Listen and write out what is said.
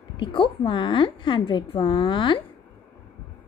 लिखो 101।